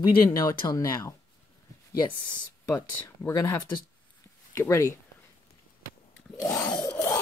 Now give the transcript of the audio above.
We didn't know it till now. Yes, but we're gonna have to get ready.